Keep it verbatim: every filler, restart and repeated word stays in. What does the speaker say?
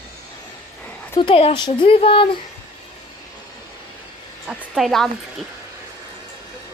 Tutaj nasz dywan. A tutaj lampki.